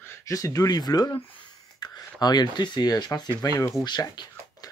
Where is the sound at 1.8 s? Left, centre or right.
Left.